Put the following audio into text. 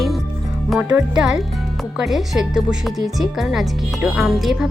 মটর ডাল কুকারে সেদ্ধ বসিয়ে দিয়েছি, কারণ আজকে একটু আম দিয়ে ভাব।